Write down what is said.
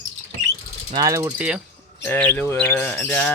നാല് കുട്ടിയും.